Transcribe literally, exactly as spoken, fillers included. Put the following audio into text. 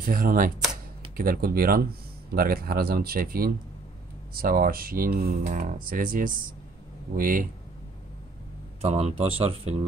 فهرنايت. كده الكود بي run. درجة الحرارة زي ما أنتم شايفين سبعة وعشرين سيليزيوس و تمنتاشر في المية.